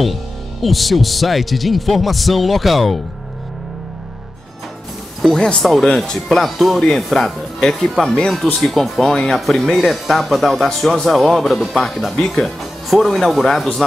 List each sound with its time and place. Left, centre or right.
0.0 s speech: centre
5.2 s speech: centre
8.0 s speech: centre
8.5 s speech: centre
9.0 s speech: centre